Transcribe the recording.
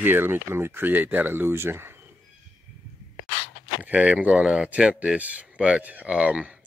Here, let me create that illusion. Okay, I'm going to attempt this, but